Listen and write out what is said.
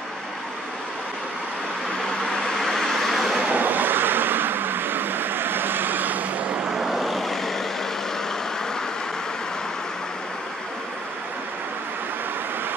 (no speech)